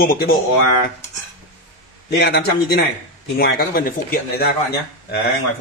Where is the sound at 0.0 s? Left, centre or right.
Left.